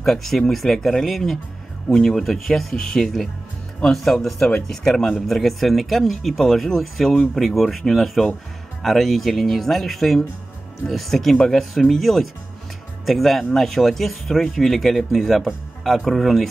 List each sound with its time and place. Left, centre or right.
0.0 s speech: centre